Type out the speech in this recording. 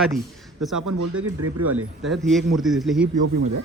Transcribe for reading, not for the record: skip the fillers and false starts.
आधी जसं आपण बोलतोय की ड्रेपरीवाले, त्याच्यात ही एक मूर्ती दिसली, ही POPमध्ये.